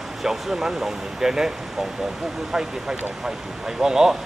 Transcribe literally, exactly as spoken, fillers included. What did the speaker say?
小事满龙人间呢，旺旺富贵，太吉太壮太平太旺哦。